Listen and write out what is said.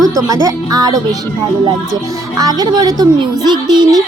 তোমাদের আরও বেশি ভালো লাগছে। আগের বারে তো মিউজিক দিইনি।